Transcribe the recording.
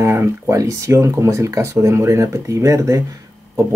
Coalición, como es el caso de Morena, PT y Verde, o